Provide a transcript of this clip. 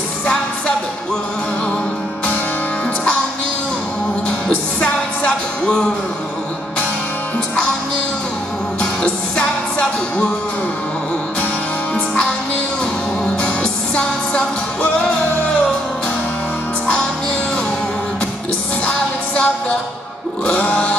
Silence of the world. And I knew the silence of the world. And I knew the silence of the world. And I knew the silence of the world. And I knew the silence of the world.